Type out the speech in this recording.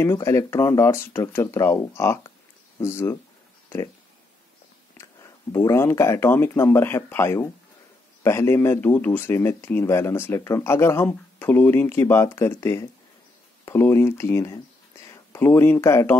Amik electron dot structure त्रावो 1 2 3। Boron का atomic number है 5, पहले में 2, दूसरे में 3 वैलेंस इलेक्ट्रॉन। अगर हम फ्लोरीन की बात करते हैं, फ्लोरीन 3 है, फ्लोरीन का एटॉमिक।